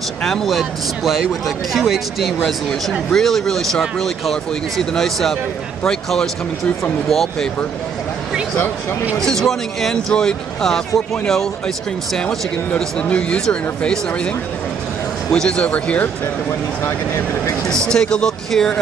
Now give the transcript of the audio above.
AMOLED display with a QHD resolution. Really, really sharp, really colorful. You can see the nice bright colors coming through from the wallpaper. This is running Android 4.0 Ice Cream Sandwich. You can notice the new user interface and everything, which is over here. Let's take a look here.